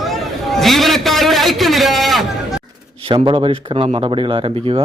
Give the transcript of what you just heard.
ജീവനക്കാരുടെ ഐക്യനിര. ശമ്പള പരിഷ്കരണ നടപടികൾ ആരംഭിക്കുക.